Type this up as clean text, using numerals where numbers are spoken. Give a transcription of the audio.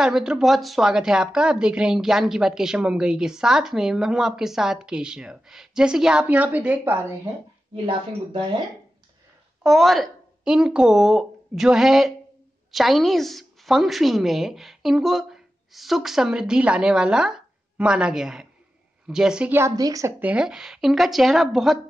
मित्रों, बहुत स्वागत है आपका। आप देख रहे हैं ज्ञान की बात केशव ममगई के साथ में। मैं हूं आपके साथ केशव। जैसे कि आप यहाँ पे देख पा रहे हैं, ये लाफिंग बुद्धा है और इनको जो है चाइनीज फंगशुई में इनको सुख समृद्धि लाने वाला माना गया है। जैसे कि आप देख सकते हैं, इनका चेहरा बहुत